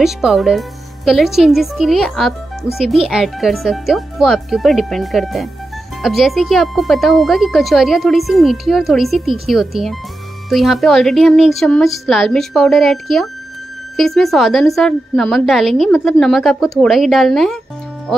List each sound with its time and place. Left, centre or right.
0.0 s a woman's voice: centre